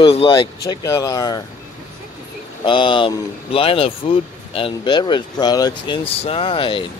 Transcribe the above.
It was like, check out our line of food and beverage products inside.